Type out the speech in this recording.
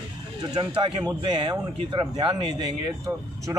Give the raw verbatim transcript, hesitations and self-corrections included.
जो जनता के मुद्दे हैं उनकी तरफ ध्यान नहीं देंगे तो चुनाव।